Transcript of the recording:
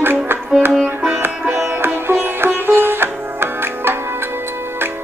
(no speech)